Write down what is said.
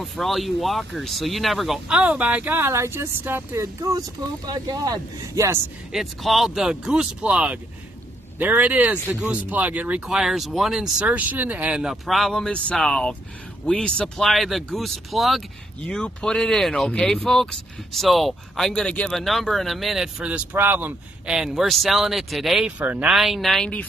For all you walkers, so you never go, oh my God, I just stepped in goose poop again. Yes, it's called the Goose Plug. There it is, the Goose Plug. It requires one insertion and the problem is solved. We supply the goose plug, you put it in, okay, folks? So I'm going to give a number in a minute for this problem, and we're selling it today for $9.95.